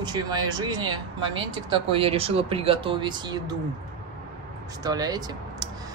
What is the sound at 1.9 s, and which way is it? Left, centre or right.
Speech, centre.